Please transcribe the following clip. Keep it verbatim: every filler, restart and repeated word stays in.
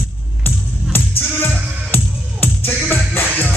To the left. Take it back now, y'all.